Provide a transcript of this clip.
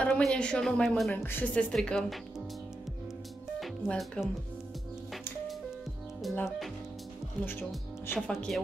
Rămâne și eu nu mai mănânc și se strică. Welcome. La, nu știu, așa fac eu.